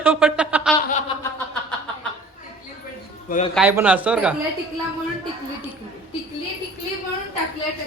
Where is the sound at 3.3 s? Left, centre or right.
Left.